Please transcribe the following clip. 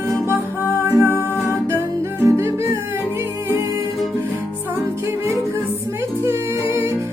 Bahara döndürdü beni. Sanki bir kısmeti.